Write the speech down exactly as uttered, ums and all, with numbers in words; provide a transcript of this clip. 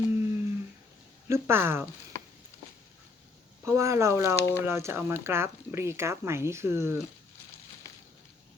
หรือเปล่า เพราะว่าเราเราเราจะเอามา graft regraft ใหม่นี่คือ